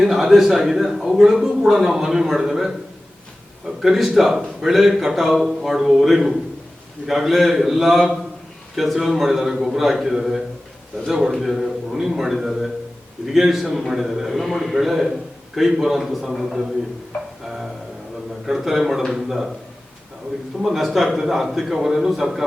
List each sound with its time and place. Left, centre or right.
0.0 s speech: centre
3.8 s a man's voice: centre
17.1 s music: centre
18.4 s a man's voice: centre
20.6 s a man's voice: centre